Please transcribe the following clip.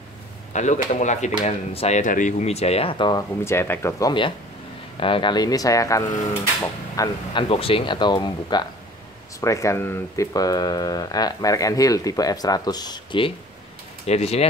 Halo, ketemu lagi dengan saya dari Humijaya atau humijayatech.com ya. Kali ini saya akan unboxing atau membuka spray gun tipe merek Enhill tipe F100G. Ya, di sini.